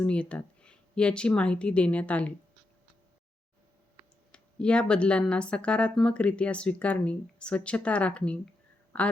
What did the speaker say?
येतात याची माहिती देण्यात आली. या बदलांना सकारात्मकरित्या स्वीकारणे, स्वच्छता राखणे.